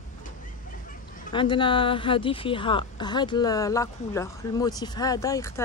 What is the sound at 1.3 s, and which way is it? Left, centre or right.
Speech, centre.